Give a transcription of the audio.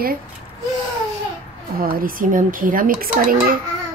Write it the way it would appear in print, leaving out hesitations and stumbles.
और इसी में हम खीरा मिक्स करेंगे।